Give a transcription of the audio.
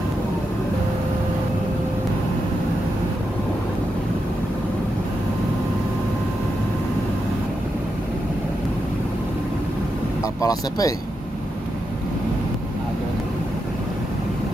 Para la CP.